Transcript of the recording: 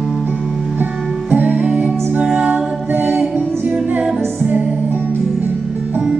Thanks for all the things you never said, dear.